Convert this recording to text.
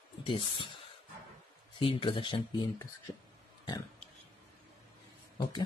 This C intersection P intersection M. Okay.